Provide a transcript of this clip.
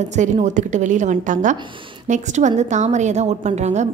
சரின்னு ஒத்துக்கிட்டு வெளியில் வந்துட்டாங்க. நெக்ஸ்ட் வந்து தாமரையை தான் ஓட் பண்ணுறாங்க.